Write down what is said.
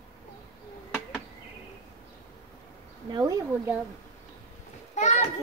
Bah oui, regarde.